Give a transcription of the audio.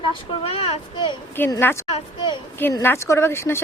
নাচ করবে না আজকে? কি নাচ? আজকে। কি নাচ করবা কৃষ্ণের?